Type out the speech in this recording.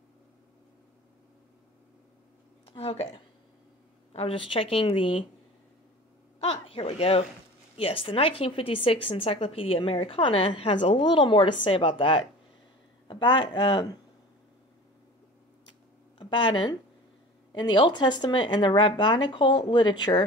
Okay. I was just checking the... Ah, here we go. Yes, the 1956 Encyclopedia Americana has a little more to say about that. Abaddon, in the Old Testament and the rabbinical literature,